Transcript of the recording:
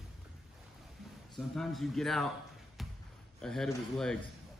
Sometimes you get out ahead of his legs.